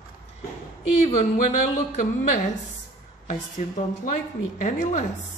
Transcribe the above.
Even when I look a mess, I still don't like me any less.